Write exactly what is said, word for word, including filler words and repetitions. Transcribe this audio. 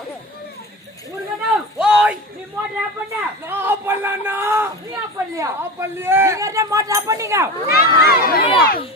முருகனு. ஓய். நீ motor off பண்ண. நான் பண்ணலண்ணா. நீ ஆஃப் பண்ணலையா? நான் பண்ணலையே. நீங்க என்ன மோட்டர் ஆஃப் பண்ணீங்க?